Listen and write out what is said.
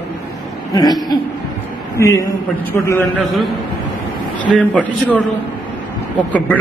ఏం పట్టించుకోవట్లేదండి అసలు ఏం పట్టించుకోవట్లేదు. ఒక్క.